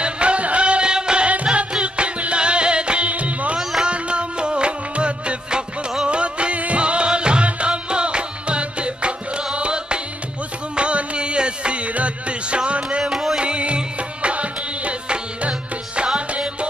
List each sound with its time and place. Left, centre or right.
0.0 s music: right
1.2 s music: right
3.1 s music: right
3.8 s music: right
13.0 s music: centre
13.4 s music: right